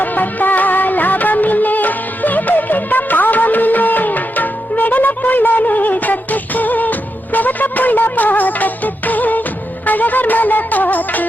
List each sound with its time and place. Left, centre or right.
0.0 s music of bollywood: left
7.3 s music: left